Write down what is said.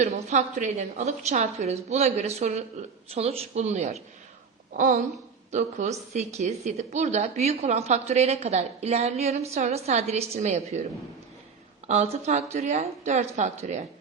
Durumun faktöriyellerini alıp çarpıyoruz. Buna göre sonuç bulunuyor. 10, 9, 8, 7. Burada büyük olan faktöriyele kadar ilerliyorum. Sonra sadeleştirme yapıyorum. 6 faktöriyel, 4 faktöriyel.